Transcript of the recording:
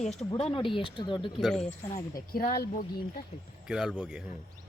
ಎಷ್ಟು ಬುಡ ನೋಡಿ, ಎಷ್ಟು ದೊಡ್ಡಕ್ಕಿದೆ, ಎಷ್ಟು ಚೆನ್ನಾಗಿದೆ. ಕಿರಾಲ್ ಬೋಗಿ ಅಂತ ಹೇಳ್ತಾರೆ. ಕಿರಾಲ್ ಬೋಗಿ.